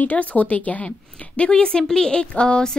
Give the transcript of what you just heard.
होते क्या हैं? देखो, ये सिंपली एक